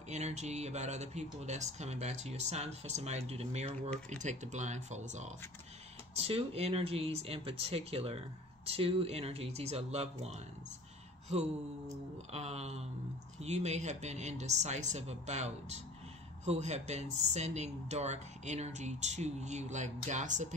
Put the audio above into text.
Energy about other people, that's coming back to you. It's time for somebody to do the mirror work and take the blindfolds off. Two energies in particular, two energies, these are loved ones who you may have been indecisive about, who have been sending dark energy to you, like gossiping.